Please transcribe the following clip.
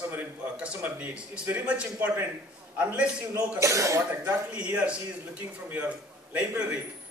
Customer needs. It's very much important. Unless you know customer what exactly he or she is looking from your library,